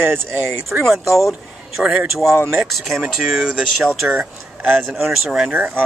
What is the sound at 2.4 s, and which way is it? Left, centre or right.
Speech, centre.